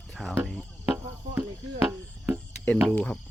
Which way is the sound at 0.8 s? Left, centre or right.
Right.